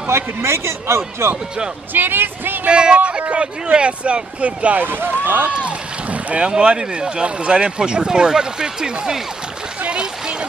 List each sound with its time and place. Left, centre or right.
0.0 s a man's voice: right
2.0 s speech: right
2.7 s speech: right
4.7 s speech: right
6.3 s speech: right
9.8 s a sound: right